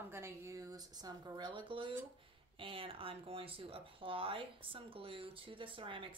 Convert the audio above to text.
I'm going to use some Gorilla Glue, and I'm going to apply some glue to the ceramic.